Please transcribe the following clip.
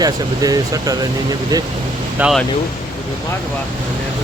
છે બધે શટર અને એને બધે તાળા ને એવું બધું મારવા અને.